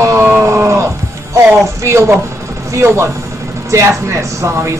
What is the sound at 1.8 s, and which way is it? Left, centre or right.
Sheep, right.